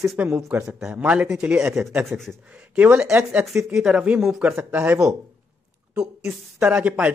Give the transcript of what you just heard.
पे मूव कर सकता है। मान लेते हैं चलिए एक्स एक्सिस, केवल एक्स एक्सिस की तरफ ही मूव कर सकता है वो। तो इस तरह के पार्टिकल।